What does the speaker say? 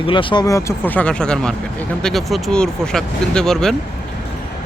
এগুলো সবই হচ্ছে পোশাক আশাকের মার্কেট। এখান থেকে প্রচুর পোশাক কিনতে পারবেন।